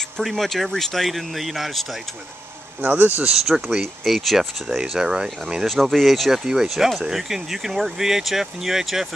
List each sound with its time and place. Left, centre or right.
0.2 s speech: centre
2.8 s speech: right
3.4 s speech: centre
5.7 s speech: centre